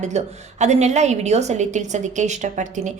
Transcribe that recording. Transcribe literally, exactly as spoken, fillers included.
ಮಾಡಿದ್ಲು, ಅದನ್ನೆಲ್ಲ ಈ ವಿಡಿಯೋಸಲ್ಲಿ ತಿಳಿಸೋದಕ್ಕೆ ಇಷ್ಟಪಡ್ತೀನಿ.